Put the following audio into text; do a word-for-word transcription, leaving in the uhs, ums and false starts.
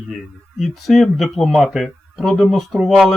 І цим дипломати продемонстрували.